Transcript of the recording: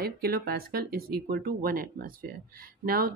Kilopascal is equal to 1 atmosphere. Now